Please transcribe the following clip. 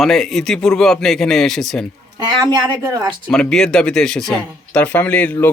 মানে ইতিপূর্বে আপনি এখানে এসেছেন? হ্যাঁ, আমি আরেকবারও আসছি। মানে বিয়ের দাবিতে এসেছেন? হ্যাঁ। তার ফ্যামিলির লোক।